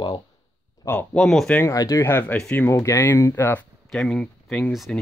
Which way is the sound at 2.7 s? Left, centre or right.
Left.